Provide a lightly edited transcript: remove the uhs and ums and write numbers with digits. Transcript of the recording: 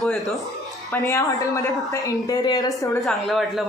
येतो, पण या हॉटेलमध्ये फक्त इंटेरियरच तेवढं चांगलं वाटलं.